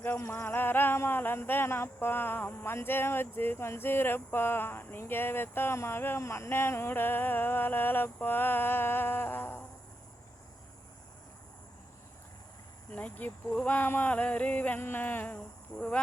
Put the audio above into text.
மலரா மலர்ந்தனப்பா, மஞ்ச வச்சு கொஞ்சிறப்பா, நீங்கள் வெத்த மக மன்னனோட வளலப்பா. இன்னைக்கு பூவா மலரு வெண்ண பூவா.